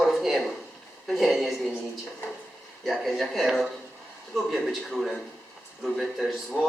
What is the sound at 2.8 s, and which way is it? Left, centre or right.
A man's voice, centre.